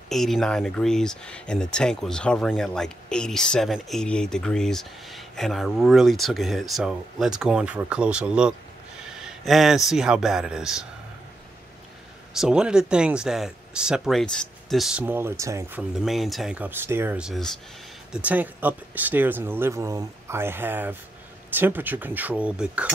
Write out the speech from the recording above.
89 degrees, and the tank was hovering at like 87, 88 degrees, and I really took a hit. So let's go in for a closer look and see how bad it is. So one of the things that separates this smaller tank from the main tank upstairs is the tank upstairs in the living room, I have temperature control.